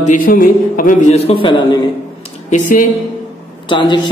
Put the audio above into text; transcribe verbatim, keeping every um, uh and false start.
देशों में अपने बिजनेस को फैलाने में। इससे ट्रांजैक्शन।